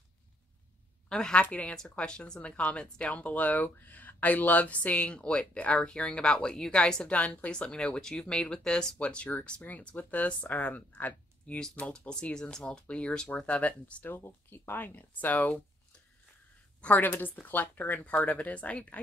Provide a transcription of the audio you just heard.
I'm happy to answer questions in the comments down below. I love seeing what or hearing about what you guys have done. Please let me know what you've made with this. What's your experience with this? I've used multiple seasons, multiple years worth of it, and still keep buying it. So part of it is the collector, and part of it is I